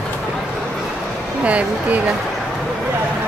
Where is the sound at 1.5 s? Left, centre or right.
Centre.